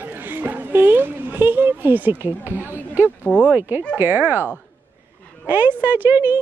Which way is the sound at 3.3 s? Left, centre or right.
Left.